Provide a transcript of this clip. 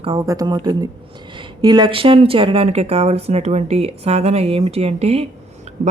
అవగతమవుతుంది. ఈ లక్ష్యాన్ని చేరడానికి కావలసినటువంటి సాధన ఏమిటి అంటే,